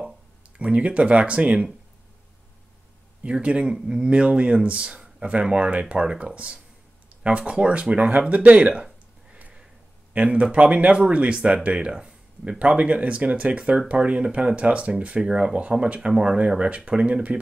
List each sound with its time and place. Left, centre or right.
0.6 s speech: right
3.3 s speech: right
10.1 s speech: right